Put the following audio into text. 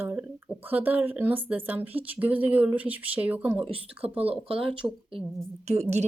O kadar, nasıl desem, hiç gözle görülür hiçbir şey yok ama üstü kapalı o kadar çok.